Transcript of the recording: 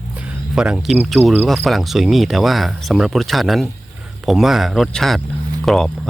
ฝรั่งกิมจูหรือว่าฝรั่งสุยมี่แต่ว่าสำหรับรสชาตินั้น ผมว่ารสชาติกรอบ